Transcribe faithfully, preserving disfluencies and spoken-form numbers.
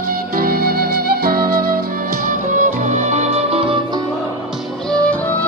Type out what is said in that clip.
(no speech)